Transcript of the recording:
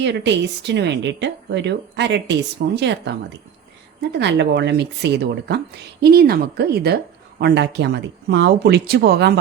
ഈ ഒരു ടേസ്റ്റിന് വേണ്ടിയിട്ട് ഒരു അര ടീസ്പൂൺ ചേർത്താൽ മതി. എന്നിട്ട് നല്ലപോലെ മിക്സ് ചെയ്ത് കൊടുക്കാം. ഇനി നമുക്ക് ഇത് ഉണ്ടാക്കിയാൽ മതി. മാവ് പുളിച്ചു പോകാൻ.